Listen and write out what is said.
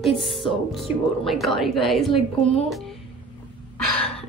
It's so cute. Oh my god, you guys, like, como.